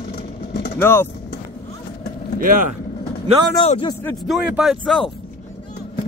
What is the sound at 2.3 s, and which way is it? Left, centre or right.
Speech, right.